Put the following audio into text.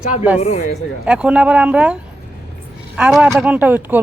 এখন আবার আমরা আরো আধা ঘন্টা ওয়েট করব।